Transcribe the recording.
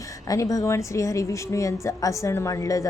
आणि भगवान श्री हरी विष्णू यांचं आसन मानलं जातं.